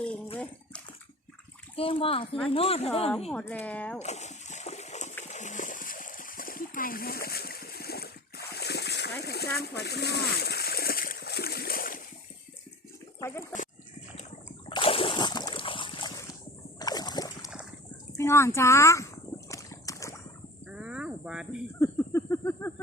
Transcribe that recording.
ก่งเว้ย เก่งบ่ สิได้นอน สองหมดแล้ว ที่ไกลแท้ ไปข้างล่างขอจะนอน ขอจะ พี่น้องจ้า อ้าว บาดนี้